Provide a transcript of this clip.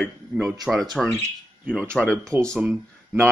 You know, try to turn, you know, try to pull some